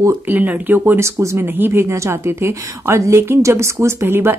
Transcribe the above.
इन लड़कियों को इन स्कूल्स में नहीं भेजना चाहते थे। और लेकिन जब स्कूल्स पहली बार